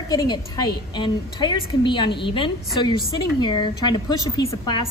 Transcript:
Getting it tight, and tires can be uneven, so you're sitting here trying to push a piece of plastic.